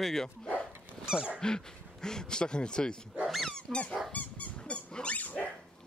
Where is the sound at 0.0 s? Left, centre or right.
Centre.